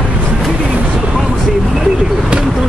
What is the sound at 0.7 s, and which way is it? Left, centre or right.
Vehicle, right.